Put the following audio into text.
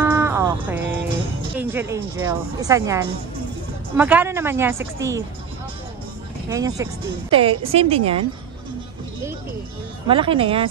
Okay. Angel, Angel. Isa niyan. Magkano naman yan? 60? Yan yung 60. Te, same din yan? 80. Malaki na yan.